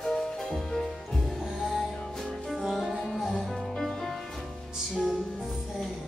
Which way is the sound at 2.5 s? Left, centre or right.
Centre.